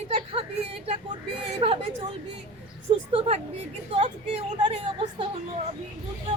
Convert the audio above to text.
এটা খাবি, এটা করবি, এইভাবে চলবি, সুস্থ থাকবি, কিন্তু আজকে ওনার এই অবস্থা হলো, আমি বুঝলাম।